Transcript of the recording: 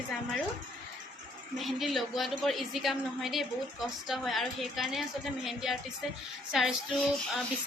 যাম। আৰু মেহেন্দি লগোৱাটো বৰ ইজি কাম নহয় দেই, বহুত কষ্ট হয়। আৰু সেইকাৰণে আচলতে মেহেন্দি আৰ্টিষ্টে চাৰ্জটো।